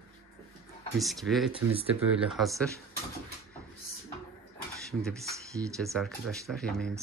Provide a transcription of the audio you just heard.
Mis gibi etimiz de böyle hazır. Şimdi biz yiyeceğiz arkadaşlar yemeğimizi.